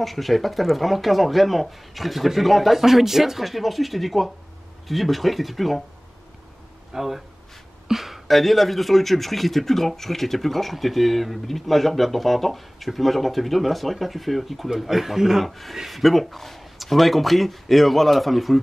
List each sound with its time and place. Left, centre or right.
0.0 s speech: centre
6.9 s speech: centre
7.9 s a sound: centre
8.3 s speech: centre